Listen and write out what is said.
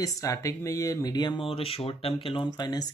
Starting में ये medium और शॉर्ट टर्म के लोन फाइनेंस।